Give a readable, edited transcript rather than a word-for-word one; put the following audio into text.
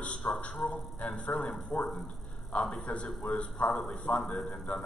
Structural and fairly important because it was privately funded and done.